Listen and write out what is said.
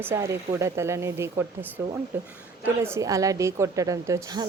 సారి కూడా తలని ఢీ కొట్టేస్తూ ఉంటూ తులసి అలా ఢీ కొట్టడంతో చాలా.